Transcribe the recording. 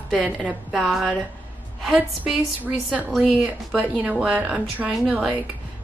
Been in a bad headspace recently, but you know what? I'm trying to like